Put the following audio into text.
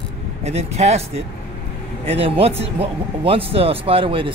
And then cast it. And then once the spider web is